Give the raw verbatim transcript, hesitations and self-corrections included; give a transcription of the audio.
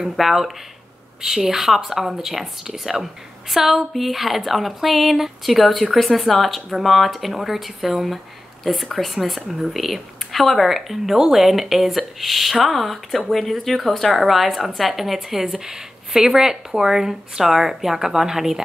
About, she hops on the chance to do so. So Bea heads on a plane to go to Christmas Notch, Vermont in order to film this Christmas movie. However, Nolan is shocked when his new co-star arrives on set and it's his favorite porn star, Bianca Von Honey the